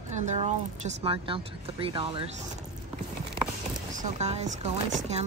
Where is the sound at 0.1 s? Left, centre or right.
Right.